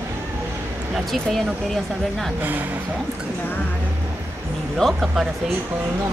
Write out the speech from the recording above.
La chica ya no quería saber nada, tenía razón. Claro. Ni loca para seguir con un hombre.